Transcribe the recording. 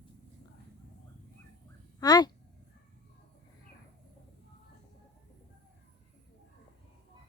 আয়।